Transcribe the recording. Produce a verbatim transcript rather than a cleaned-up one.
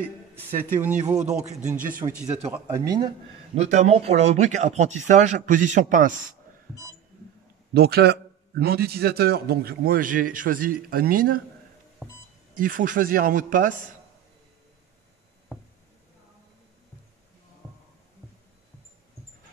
C'était au niveau donc d'une gestion utilisateur admin, notamment pour la rubrique apprentissage position pince. Donc là, le nom d'utilisateur, donc moi j'ai choisi admin. Il faut choisir un mot de passe.